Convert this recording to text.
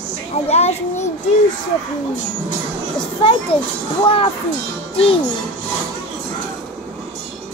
En daar is niet duur. Het feit is boafie.